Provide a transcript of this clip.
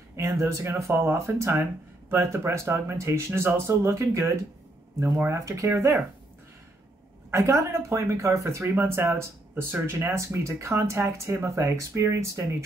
And those are going to fall off in time, but the breast augmentation is also looking good. No more aftercare there. I got an appointment card for 3 months out. The surgeon asked me to contact him if I experienced any